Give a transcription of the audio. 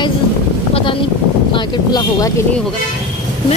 पता नहीं मार्केट खुला होगा कि नहीं होगा। मैं।